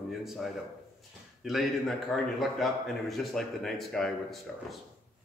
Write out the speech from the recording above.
The inside out. You laid in that car and you looked up and it was just like the night sky with the stars.